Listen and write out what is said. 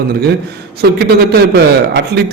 வந்திருக்கு. ஸோ கிட்டத்தட்ட இப்போ அட்லி.